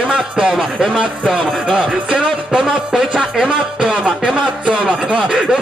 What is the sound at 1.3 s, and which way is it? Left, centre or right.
Music, right.